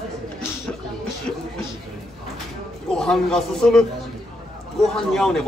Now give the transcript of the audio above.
ご飯が進む。ご飯に合うね。